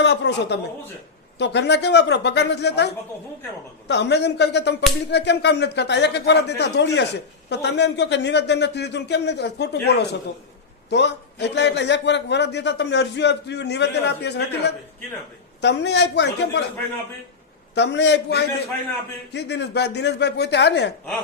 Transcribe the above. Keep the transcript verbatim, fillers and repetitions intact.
વાપરો છો તમે? શું છે? તો ઘરના કેમ વાપરો? પગાર નથી લેતા? તો શું કહેવા માંગો? તો અમે એમ કહ્યું કે તમે પબ્લિકને કેમ કામ નથી કરતા? એક એક વાર દેતા દોડી હશે તો તમે એમ કહો કે નિવેદન નથી લીધું ને કેમ નથી? ખોટું બોલો છો. તો તો એટલા એટલા એક વરસ વરસ દેતા તમને અરજીઓ આપી, નિવેદન આપીએ છે, નથી લેતા? કિને આપી? તમને આપ્યું અહીં કેમ પણ? દિનેશભાઈને આપી. તમને આપ્યું અહીં. દિનેશભાઈને આપી. કી દિનેશભાઈ? દિનેશભાઈ પોતે આ ને. હા.